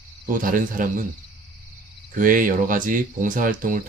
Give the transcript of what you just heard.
또 다른 사람은 교회의 여러 가지 봉사활동을